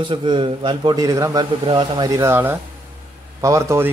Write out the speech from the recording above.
ஃபியூஸுக்கு வல்ப் போட்டி இருக்கிறோம். வல்பு பிரகாசமாக இருக்கிறதால பவர் தொகுதி.